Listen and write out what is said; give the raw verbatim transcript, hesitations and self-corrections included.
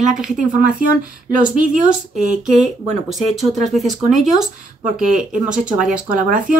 En la cajita de información los vídeos eh, que, bueno, pues he hecho otras veces con ellos, porque hemos hecho varias colaboraciones.